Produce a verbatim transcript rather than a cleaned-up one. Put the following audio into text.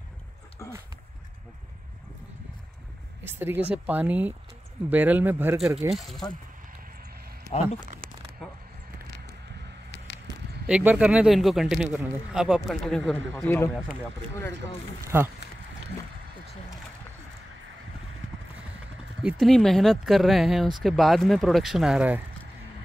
इस तरीके से पानी बैरल में भर करके, हाँ, एक बार करने दो इनको, कंटिन्यू करने दो। आप आप कंटिन्यू करो, ये लो। हाँ, इतनी मेहनत कर रहे हैं उसके बाद में प्रोडक्शन आ रहा है।